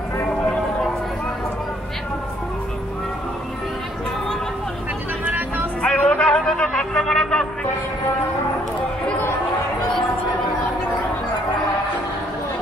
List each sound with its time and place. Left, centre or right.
5.2 s music: right
5.8 s music: left